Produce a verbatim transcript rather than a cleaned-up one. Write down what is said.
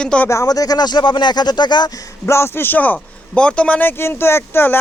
কিনতে হবে। আমাদের এখানে আসলে পাবেন এক হাজার টাকা ব্লাউজ পিস সহ। বর্তমানে কিন্তু একটা।